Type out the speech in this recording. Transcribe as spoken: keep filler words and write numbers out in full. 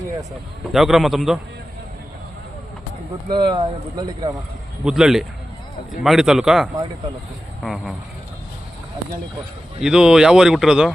Sir. ಯಾವ ಗ್ರಾಮ ತಮ್ಮದು? ಗುದ್ಲ ಗುದ್ಲಳ್ಳಿ ಗ್ರಾಮ. ಗುದ್ಲಳ್ಳಿ, ಮಾಗಡಿ ತಾಲೂಕಾ? ಮಾಗಡಿ ತಾಲೂಕು. ಹಾಂ ಹಾಂ. ಅಜ್ನಳ್ಳಿ ಪೋಸ್ಟ್. ಇದು ಯಾವ ಊರಿಗೆ ಹುಟ್ಟಿರೋದು?